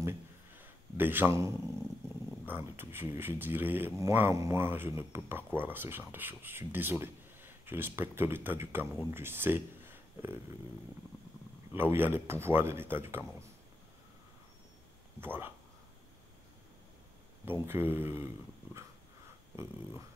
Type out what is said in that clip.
Des gens dans le truc. Je dirais, moi, je ne peux pas croire à ce genre de choses. Je suis désolé. Je respecte l'État du Cameroun. Je sais là où il y a les pouvoirs de l'État du Cameroun. Voilà. Donc,